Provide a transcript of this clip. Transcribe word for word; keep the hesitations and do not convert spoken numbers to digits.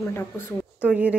Minute आपको suit तो ये।